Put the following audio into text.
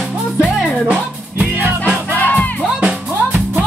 せーの。